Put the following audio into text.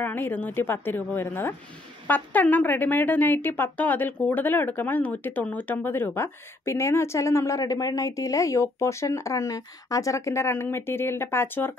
210 രൂപ വരുന്നത്. 10 എണ്ണം റെഡിമെയ്ഡ് നൈറ്റി 10ഓ അതിൽ കൂടുതലോ എടുക്കുമ്പോൾ 199 രൂപ. പിന്നെയെന്ന് വെച്ചാൽ നമ്മൾ റെഡിമെയ്ഡ് നൈറ്റിയിൽ യോക്ക് പോർഷൻ അജറക്കിന്റെ റണ്ണിങ് മെറ്റീരിയലിന്റെ പാച്ച് വർക്ക്.